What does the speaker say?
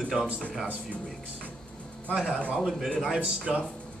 The dumps the past few weeks. I have, I'll admit it, I have stuff.